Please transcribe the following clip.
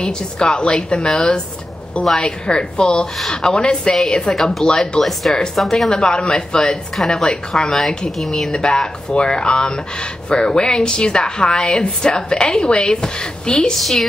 Just got like the most like hurtful, I want to say it's like a blood blister or something on the bottom of my foot. It's kind of like karma kicking me in the back for wearing shoes that high and stuff. But anyways, these shoes